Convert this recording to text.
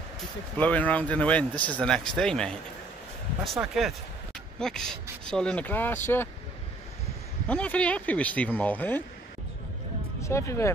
Blowing around in the wind. This is the next day, mate. That's not good. Look, it's all in the grass here. I'm not very happy with Stephen Mulhern. It's everywhere,